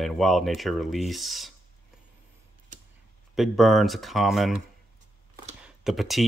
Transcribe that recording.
And Wild Nature Release. Big Burn's a common. The Petite